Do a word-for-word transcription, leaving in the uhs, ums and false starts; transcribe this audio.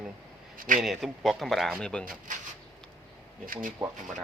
นี่นี่ตุ้มกวักธรรมดาไม่เบิ่งครับ เนี่ยพวกนี้กวักธรรมดา